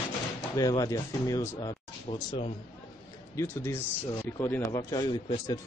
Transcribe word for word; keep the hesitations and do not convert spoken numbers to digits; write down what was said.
wherever their females are. But um, due to this uh, recording, I've actually requested.